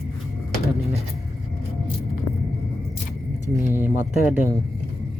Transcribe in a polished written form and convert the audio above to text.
แบบนี้เลย จะมีมอเตอร์ดึง